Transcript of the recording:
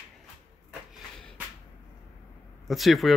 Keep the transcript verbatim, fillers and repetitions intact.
Let's see if we have.